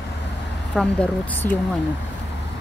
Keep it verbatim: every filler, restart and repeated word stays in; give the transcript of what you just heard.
From the roots yung ano.